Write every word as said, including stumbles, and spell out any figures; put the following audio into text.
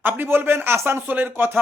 আপনি বলবেন আসানসোলের কথা।